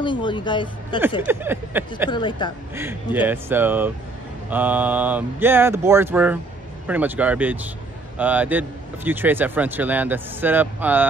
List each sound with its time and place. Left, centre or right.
0.0 s speech: centre
1.2 s speech: centre
2.0 s speech: centre
2.7 s speech: centre